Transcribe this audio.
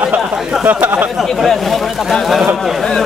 Sikit boleh, semua boleh tambah.